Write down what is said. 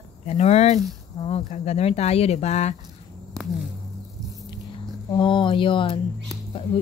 Ganon. Oh, ganon tayo, 'di ba? Oh, yon.